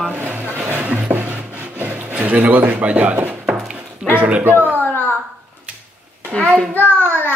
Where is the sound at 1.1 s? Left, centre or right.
Right.